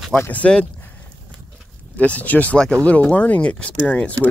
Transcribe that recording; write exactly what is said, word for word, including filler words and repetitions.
Like I said, this is just like a little learning experience with